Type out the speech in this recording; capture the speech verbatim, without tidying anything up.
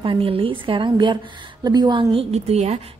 Vanili sekarang biar lebih wangi gitu ya.